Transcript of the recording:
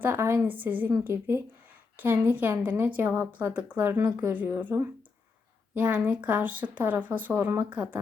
Aynı sizin gibi kendi kendine cevapladıklarını görüyorum. Yani karşı tarafa sormak adına.